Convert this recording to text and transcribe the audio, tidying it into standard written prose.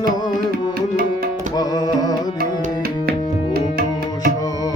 নয়ন বারি। ওগো।